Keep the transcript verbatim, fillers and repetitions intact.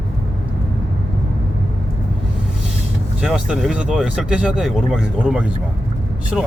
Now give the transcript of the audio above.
제가 봤을 때는 여기서도 엑셀 떼셔야 돼. 오르막이, 오르막이지만. 신호.